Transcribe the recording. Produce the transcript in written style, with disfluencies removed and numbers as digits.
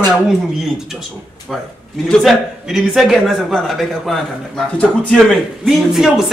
Na wohu yie nti twa so. Why? Menim sɛ girl na sɛm koraa na abɛka koraa nka ma. Kyekyeku, tie me. Mentie wo.